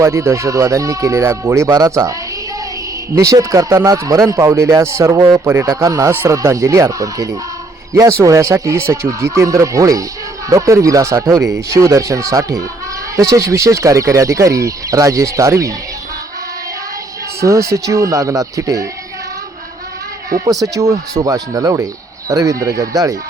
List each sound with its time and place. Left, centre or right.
0.0 s speech: right
1.7 s speech: right
3.2 s speech: right
5.6 s speech: right
17.4 s speech: right
20.5 s speech: right